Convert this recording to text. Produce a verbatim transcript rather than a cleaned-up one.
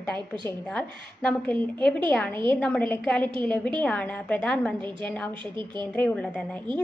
Type ചെയ്താൽ നമുക്ക് എവിടെയാണ്, ഏത് നമ്മുടെ ലൊക്കാലിറ്റിയിൽ എവിടെയാണ് പ്രധാൻ മന്ത്രി ജൻ ഔഷധി കേന്ദ്ര ഉള്ളതെന്ന് ഈ.